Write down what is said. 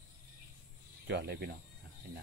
จอดเลยพี่น้อง ให้